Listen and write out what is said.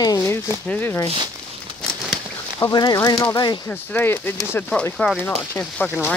It is raining. Hopefully it ain't raining all day, because today it just said partly cloudy, not a chance of fucking rain.